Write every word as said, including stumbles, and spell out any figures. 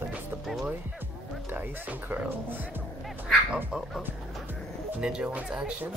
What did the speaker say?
It's the boy, Dice and Curls. Oh, oh, oh. Ninja wants action.